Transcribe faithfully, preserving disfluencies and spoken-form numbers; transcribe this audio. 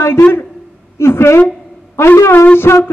Aydır ise Ali Ağa.